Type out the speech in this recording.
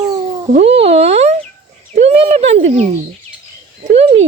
হো, তুমি আমার বান্ধবী, তুমি।